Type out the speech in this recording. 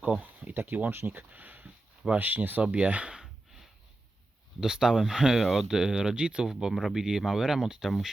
I taki łącznik właśnie sobie dostałem od rodziców, bo robili mały remont i tam musieli.